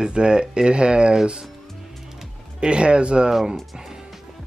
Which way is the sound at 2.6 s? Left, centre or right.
Right.